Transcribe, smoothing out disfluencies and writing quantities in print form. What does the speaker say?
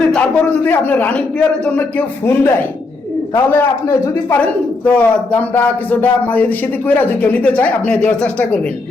তারপরে যদি আপনি রানিং পেয়ারের জন্য কেউ ফোন দেয়, তাহলে আপনি যদি পারেন তো দামটা কিছুটা এদিক সেদিক করে যদি কেউ নিতে চায় আপনি দেওয়ার চেষ্টা করবেন।